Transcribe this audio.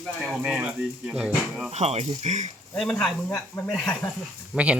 แม่ของแม่มันสิเกี่ยวอะไรกูแล้ว เฮ้ยมันถ่ายมึงอะมันไม่ถ่ายมัน ไม่เห็น